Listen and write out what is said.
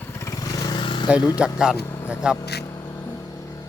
ได้รู้จักกันนะครับ